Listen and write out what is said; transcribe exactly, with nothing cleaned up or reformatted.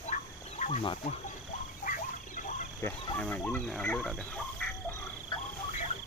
Mệt quá. Kìa, em này dính lưới đâu kìa.